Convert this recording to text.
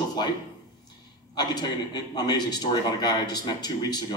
Flight. I can tell you an amazing story about a guy I just met 2 weeks ago.